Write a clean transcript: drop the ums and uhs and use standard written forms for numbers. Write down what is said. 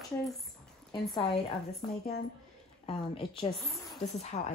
Inside of this Maygan. This is how I